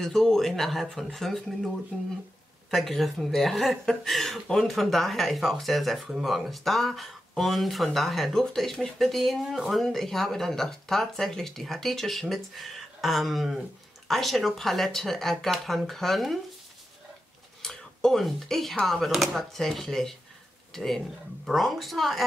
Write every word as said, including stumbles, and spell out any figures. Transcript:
So innerhalb von fünf Minuten vergriffen wäre. Und von daher, ich war auch sehr, sehr früh morgens da und von daher durfte ich mich bedienen und ich habe dann doch tatsächlich die Hatice Schmitz ähm, Eyeshadow Palette ergattern können. Und ich habe doch tatsächlich den Bronzer